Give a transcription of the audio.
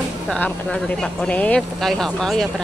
Salam kenal dari Pak Konit, Kai Hok Kong ya.